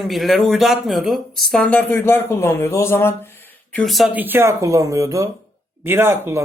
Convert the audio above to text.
Birileri uydu atmıyordu. Standart uydular kullanılıyordu. O zaman TürkSat 2A kullanılıyordu. 1A kullanılıyordu.